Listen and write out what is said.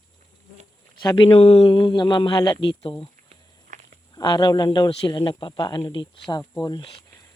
Sabi nung namamahala dito, araw lang daw sila nagpapaano dito sa falls.